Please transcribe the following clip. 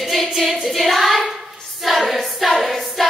Did I stutter, stutter, stutter?